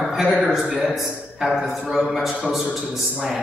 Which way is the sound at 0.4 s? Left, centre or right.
Centre.